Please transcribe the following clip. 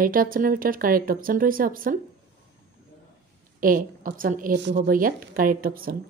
চাৰিটা অপশ্যনৰ ভিতৰত কাৰেক্ট অপশ্যনটো হৈছে option A. Option এটো হ'ব ইয়াত কাৰেক্ট অপশ্যন।